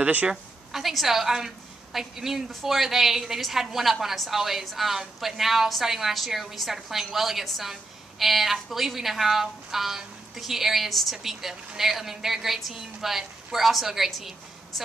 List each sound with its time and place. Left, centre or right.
0.0 s a woman's voice: right
0.7 s a woman's voice: centre